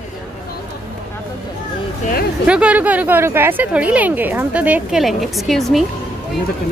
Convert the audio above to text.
रुको रुको रुको रुको, ऐसे थोड़ी लेंगे हम, तो देख के लेंगे। Excuse me.